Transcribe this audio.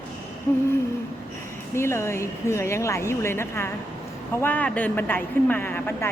นี่เลยเหงื่อยังไหลอยู่เลยนะคะ เพราะว่าเดินบันไดขึ้นมาบันได